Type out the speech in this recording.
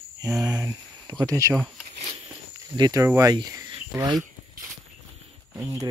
Yan. Look at this, oh. Letter Y. Y.